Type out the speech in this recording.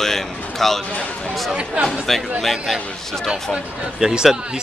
In college and everything, so I think the main thing was just don't fumble. Yeah, he said.